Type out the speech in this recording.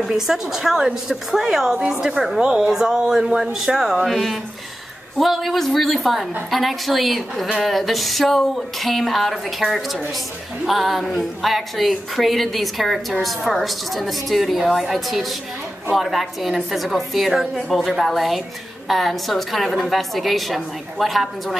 Be such a challenge to play all these different roles all in one show. Well, it was really fun, and actually the show came out of the characters. I actually created these characters first, just in the studio. I teach a lot of acting and physical theater at Boulder Ballet, and so it was kind of an investigation, like what happens when I